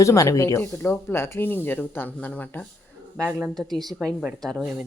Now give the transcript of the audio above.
మన వీడియో. ఇక్కడ లోపల క్లీనింగ్ జరుగుతుంది అనమాట. బ్యాగులంతా తీసి పైన పెడతారు. ఏమి.